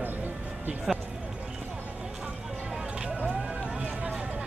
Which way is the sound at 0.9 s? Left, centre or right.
Centre.